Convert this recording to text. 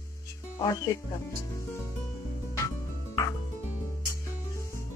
অর্ধেক কাপ।